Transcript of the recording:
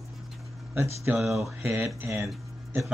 Let's go ahead and if